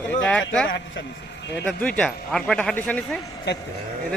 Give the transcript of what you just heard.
এটা একটা, এটা দুইটা, আর কয়টা হাড্ডি নিছে? চারটে। এটা।